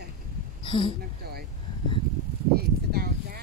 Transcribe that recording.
นางจอย นี่สะเดาจ้